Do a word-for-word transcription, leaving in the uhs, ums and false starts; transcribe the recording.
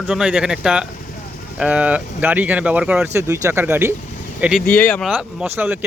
জন্য এই দেখেন একটা গাড়ি এখানে ব্যবহার করা হচ্ছে, দুই চাকার গাড়ি। এটি দিয়েই আমরা মশলাগুলো।